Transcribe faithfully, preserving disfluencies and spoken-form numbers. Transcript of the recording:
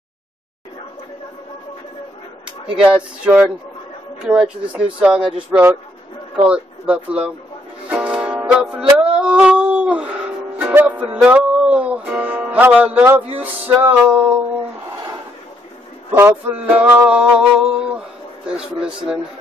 Hey guys, it's Jordan. I'm gonna write you this new song I just wrote. Call it Buffalo. Buffalo, Buffalo, how I love you so. Buffalo. Thanks for listening.